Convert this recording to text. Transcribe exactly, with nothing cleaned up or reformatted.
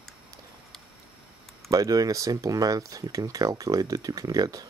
By doing a simple math, you can calculate that you can get